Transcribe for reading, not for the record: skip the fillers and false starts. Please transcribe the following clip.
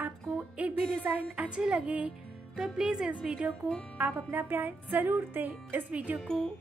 आपको एक भी डिज़ाइन अच्छी लगे तो प्लीज़ इस वीडियो को आप अपना प्यार ज़रूर दें। इस वीडियो को।